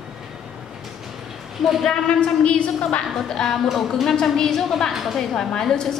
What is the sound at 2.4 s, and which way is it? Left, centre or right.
Speech, left.